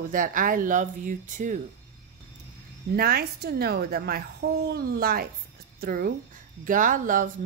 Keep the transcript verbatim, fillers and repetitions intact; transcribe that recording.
That I love you too. Nice to know that my whole life through, God loves me.